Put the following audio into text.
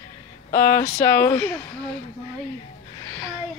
So.